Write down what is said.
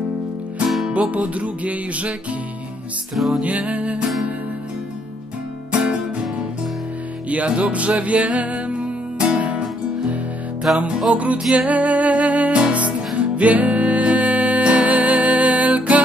Bo po drugiej rzeki stronie, ja dobrze wiem, tam ogród jest wielka.